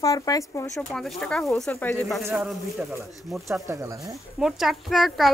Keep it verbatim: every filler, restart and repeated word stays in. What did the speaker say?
Offer price পনেরোশো পঞ্চাশ টাকা, হোলসেল প্রাইসে পাচ্ছেন। আরো দুইটা কালার, মোট চারটা কালার। হ্যাঁ, মোট চারটা।